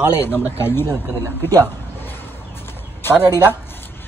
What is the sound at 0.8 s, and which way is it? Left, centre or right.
Speech, right.